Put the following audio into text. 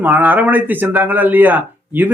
அரவணைத்து சென்றாங்களா இல்லையா? இது.